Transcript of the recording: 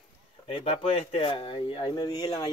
Va pues, ahí me vigilan.